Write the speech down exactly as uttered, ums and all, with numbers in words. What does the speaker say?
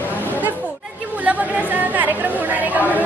ते फोटो की मुलं बघण्याचा कार्यक्रम होणार आहे का म्हणून.